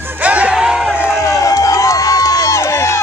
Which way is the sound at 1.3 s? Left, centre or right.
Left.